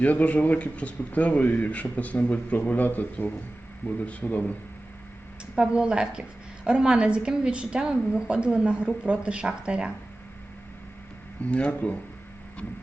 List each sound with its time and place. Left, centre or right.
0.0 s speech: left
5.5 s a woman's voice: centre
11.4 s speech: left